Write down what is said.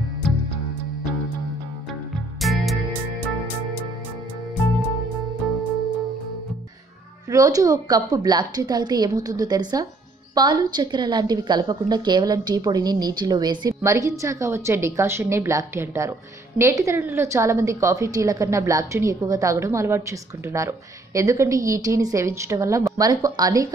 రోజు ఒక cup black tea తాగితే ఏమవుతుందో తెలుసా? పాలు, చక్కెర లాంటివి కలపకుండా కేవలం టీ పొడిని నీటిలో వేసి మరిగించాక వచ్చే డికాషన్నే బ్లాక్ టీ అంటారు. నేటి తరుణంలో చాలా మంది కాఫీ, టీల కన్నా బ్లాక్ టీని ఎక్కువగా తాగడం అలవాటు చేసుకుంటున్నారు. ఎందుకంటే ఈ టీని సేవించడం వల్ల మనకు అనేక